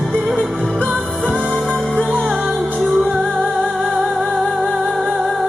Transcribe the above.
Kau segarkan jua.